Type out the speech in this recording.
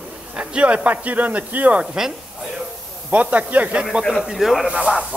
Aqui, ó, é pra tirando aqui, ó, tá vendo? Bota aqui a gente, bota no pneu.